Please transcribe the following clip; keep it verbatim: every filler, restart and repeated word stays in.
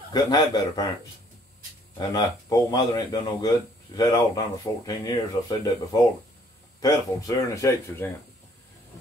Couldn't have better parents. And uh, poor mother ain't done no good. She's had Alzheimer's fourteen years. I've said that before. But pitiful to see her in the shape she's in.